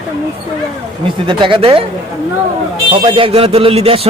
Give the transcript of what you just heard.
মিস্ত্রিদের টাকা দে। সবাই একজনে তুলে লি 150।